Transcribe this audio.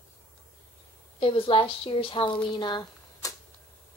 It was last year's Halloween.